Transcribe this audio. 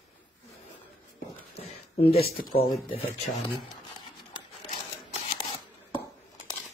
Un test Covid facciamo.